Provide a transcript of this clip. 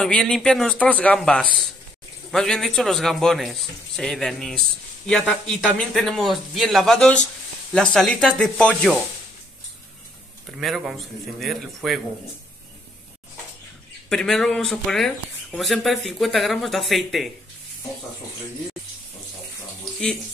Bien limpias nuestras gambas. Más bien dicho, los gambones. Sí, Denis. Y también tenemos bien lavados las alitas de pollo. Primero vamos a encender el fuego. Primero vamos a poner, como siempre, 50 gramos de aceite. Vamos a sofreír. Y